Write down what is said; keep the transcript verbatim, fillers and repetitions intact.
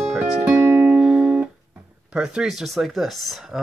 Part two. Part three is just like this.